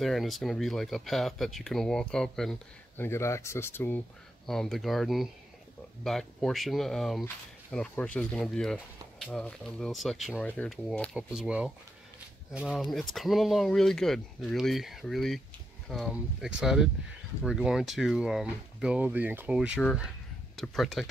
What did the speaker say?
There, and it's going to be like a path that you can walk up and get access to the garden back portion. And of course there's going to be a little section right here to walk up as well. And it's coming along really good. Really, really excited. We're going to build the enclosure to protect